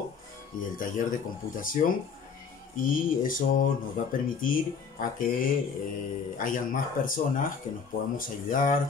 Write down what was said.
Y el taller de computación, y eso nos va a permitir a que hayan más personas que nos podemos ayudar.